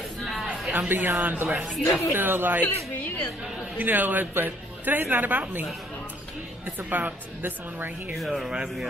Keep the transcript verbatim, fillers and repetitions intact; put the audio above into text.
I'm beyond blessed. I feel like, you know what, but today's not about me. It's about this one right here. You know, it reminds me.